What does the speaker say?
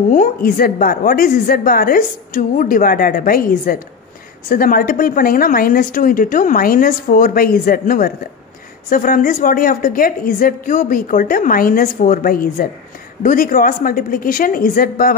Z bar. What is Z bar is 2 divided by Z. So இதை multiple பண்ணிங்கன்னா minus 2 into 2 minus 4 by Z னு வருது. So from this what you have to get? Z cube equal to minus 4 by Z. Do the cross multiplication, Z bar.